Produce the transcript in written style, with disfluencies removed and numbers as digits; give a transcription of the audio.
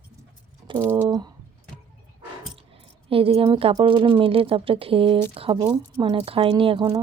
তো এইদিকে আমি কাপড়গুলো মেলে তারপরে খেয়ে খাবো, মানে খাইনি এখনও।